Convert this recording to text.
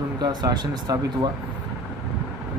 उनका शासन स्थापित हुआ।